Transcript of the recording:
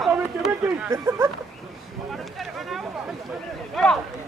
Ricky, Ricky.